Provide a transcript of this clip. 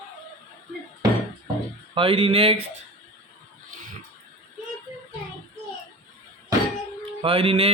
হয়নি, নেক্সট। হয়নি।